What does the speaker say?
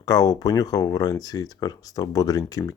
Каву понюхав вранці і тепер став бодреньким.